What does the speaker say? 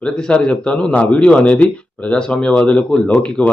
ప్రతిసారి చెప్తాను, నా వీడియో అనేది ప్రజాస్వామ్యవాదులకు, లౌకిక.